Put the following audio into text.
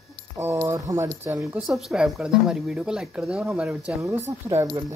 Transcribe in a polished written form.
और हमारे चैनल को सब्सक्राइब कर दें, हमारी वीडियो को लाइक कर दें और हमारे चैनल को सब्सक्राइब कर दें।